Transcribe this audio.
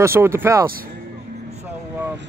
So with the pals. So.